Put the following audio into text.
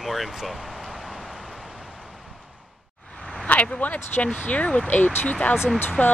More info. Hi everyone, it's Jen here with a 2012